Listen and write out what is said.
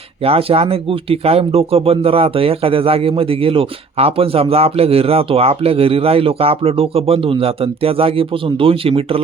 या अशा अनेक गोष्टी कायम डोकं बंद राहतं. एखाद्या जागेमध्ये गेलो आपण, समजा आपल्या घरी राहतो, आपल्या घरी राहिलो का आपलं डोकं बंद होऊन जातं आणि त्या जागेपासून 200 मीटर.